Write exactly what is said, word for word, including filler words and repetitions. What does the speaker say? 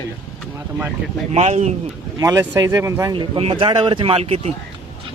मग आता मार्केट नाही. माल मालाची साईज आहे पण चांगली, पण मग झाडावरचे माल किती?